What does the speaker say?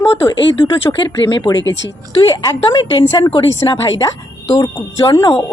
মতো এই দুটো চোখের প্রেমে পড়ে গেছি। তুই একদমই টেনশন করিস না ভাইদা, তোর জন্য।